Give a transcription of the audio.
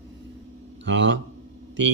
好，第。